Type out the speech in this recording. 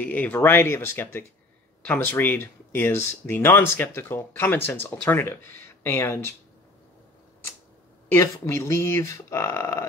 A variety of a skeptic. Thomas Reid is the non-skeptical, common sense alternative. And if we leave